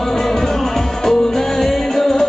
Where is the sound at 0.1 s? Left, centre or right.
Centre.